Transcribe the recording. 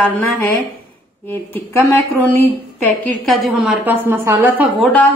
डालना है ये टिक्का मैक्रोनी पैकेट का जो हमारे पास मसाला था वो डाल।